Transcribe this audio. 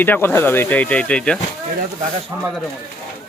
এটা কোথায় যাবে? এটা এটা এটা এটা এটা হচ্ছে ঢাকা শ্যামবাজারের মধ্যে।